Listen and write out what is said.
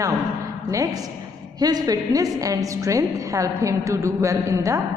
Now, next, his fitness and strength help him to do well in the